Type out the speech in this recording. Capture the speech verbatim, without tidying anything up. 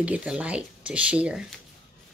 Forget to like, to share.